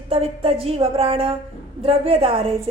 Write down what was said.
वित्त जीव प्राण द्रव्यदारेचे.